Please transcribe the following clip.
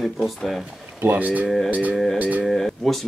Просто пласт. 8.